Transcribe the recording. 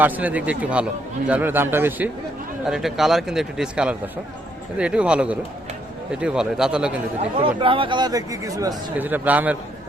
পার্সেন্টের দিক দিয়ে একটু ভালো, যার ফলে দামটা বেশি। আর এটা কালার কিন্তু একটু ডিসকালার দর্শক, কিন্তু এটিও ভালো গরু, এটিও ভালো। দাঁতালো কিন্তু দুটি। ব্রাহ্মা কালার দেখি কিছু আছে। কিছুটা ব্রাহ্মের।